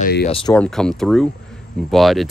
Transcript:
A storm come through, but it